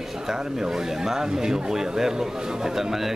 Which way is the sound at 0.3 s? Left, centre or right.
Centre.